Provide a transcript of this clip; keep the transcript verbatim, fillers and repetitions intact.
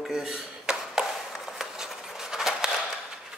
Focus.